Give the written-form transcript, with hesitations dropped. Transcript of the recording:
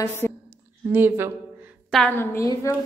Nível. Tá no nível.